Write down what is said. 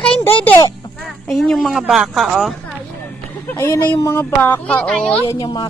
Kain, dede. Ayun yung mga baka, oh. Ayun na yung mga baka, oh. Ayan yung mga